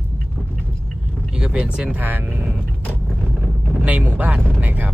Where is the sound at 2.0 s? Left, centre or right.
Right.